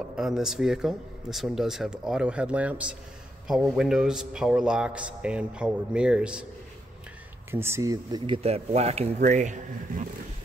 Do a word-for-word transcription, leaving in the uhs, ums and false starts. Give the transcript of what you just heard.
On this vehicle. This one does have auto headlamps, power windows, power locks, and power mirrors. You can see that you get that black and gray.